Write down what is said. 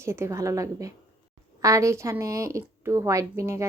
খেতে ভালো লাগবে। আর এখানে একটু হোয়াইট ভিনেগার।